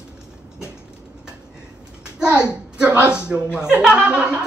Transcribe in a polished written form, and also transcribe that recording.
痛いってマジでお前ほんまに。